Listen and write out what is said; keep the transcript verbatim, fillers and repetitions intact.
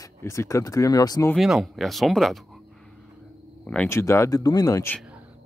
Esse canto aqui é melhor se não vir não. É assombrado. A entidade dominante.